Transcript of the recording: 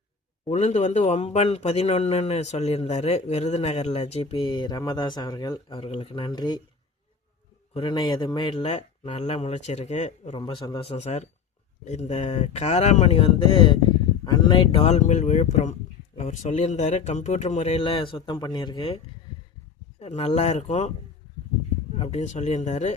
உளுந்து வந்து 9-11ன்னு சொல்லியிருந்தார் விருதுநகரில் ஜிபி ராமதாஸ் அவர்களுக்கு நன்றி. குருணை எதுவுமே இல்லை, நல்லா முளைச்சிருக்கு. ரொம்ப சந்தோஷம் சார். இந்த காராமணி வந்து அன்னை டால் மில் விழுப்புரம் அவர் சொல்லியிருந்தார், கம்ப்யூட்டர் முறையில் சுத்தம் பண்ணியிருக்கு, நல்லா இருக்கும் அப்படின்னு சொல்லியிருந்தார்.